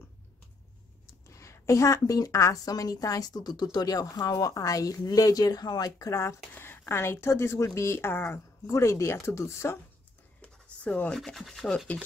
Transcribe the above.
I have been asked so many times to do tutorial how I layer, how I craft, and I thought this would be a good idea to do so. So yeah, so it